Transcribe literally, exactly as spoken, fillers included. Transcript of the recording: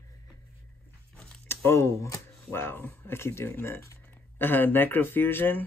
Oh, wow. I keep doing that. Uh, Necrofusion.